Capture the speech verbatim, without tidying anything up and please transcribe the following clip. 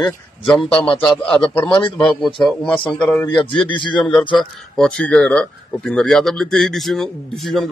जनतामा आज प्रमाणित भएको छ। उमाशंकर अगरिया जे डिसिजन गर्छ, पछि गएर उपेन्द्र यादवले त्यही डिसिजन डिसिजन।